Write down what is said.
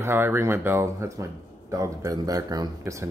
How I ring my bell. That's my dog's bed in the background. Guess I